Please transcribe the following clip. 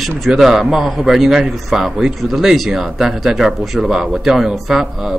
是不是觉得冒号后边应该是个返回值的类型啊？但是在这儿不是了吧？我调用。